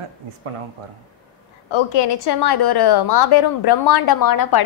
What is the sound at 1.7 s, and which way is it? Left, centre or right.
A woman's voice, left.